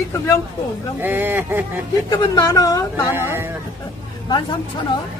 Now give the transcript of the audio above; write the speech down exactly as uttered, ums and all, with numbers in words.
B급 명품, 명품. 예. B급은 만 원, 만 원. 만 삼천 원.